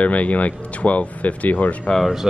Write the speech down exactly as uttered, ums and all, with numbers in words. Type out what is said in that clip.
They're making like twelve fifty horsepower, so.